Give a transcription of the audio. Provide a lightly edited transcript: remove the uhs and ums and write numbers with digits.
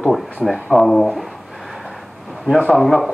通りですね。皆さんが。